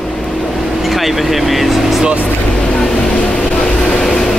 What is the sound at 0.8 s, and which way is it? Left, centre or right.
Speech, centre.